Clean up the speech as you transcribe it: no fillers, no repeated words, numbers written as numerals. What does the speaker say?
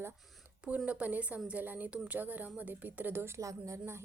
पूर्णपणे समजेल आणि तुमच्या घरामध्ये पितृदोष लागणार नाही.